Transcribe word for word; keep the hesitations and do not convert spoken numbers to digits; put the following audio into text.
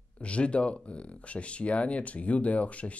Żydo-chrześcijanie czy judeo-chrześcijanie.